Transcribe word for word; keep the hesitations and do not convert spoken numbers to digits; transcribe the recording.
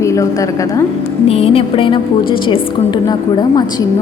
Feel అవుతారు కదా. నేను ఎప్పుడైనా పూజ చేసుకుంటున్నా కూడా మా చిన్న.